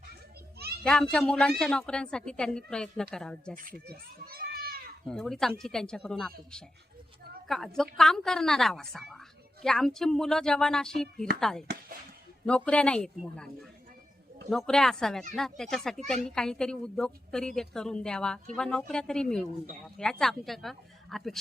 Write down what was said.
त्या आमच्या मुलांच्या नोकऱ्यांसाठी त्यांनी प्रयत्न करावे जास्तीत जास्त, एवढीच आमची त्यांच्याकडून अपेक्षा आहे. का जो काम करणारा असावा की आमची मुलं जवान अशी फिरतायत, नोकऱ्या नाही आहेत मुलांना, नोकऱ्या असाव्यात ना, त्याच्यासाठी त्यांनी काहीतरी उद्योग तरी करून द्यावा किंवा नोकऱ्या तरी मिळवून द्याव्या, याच आमच्याकडं अपेक्षा.